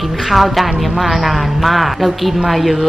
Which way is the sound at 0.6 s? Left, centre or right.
Centre.